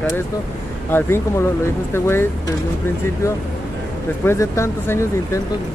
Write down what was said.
Esto. Al fin, como lo dijo este güey desde un principio, después de tantos años de intentos.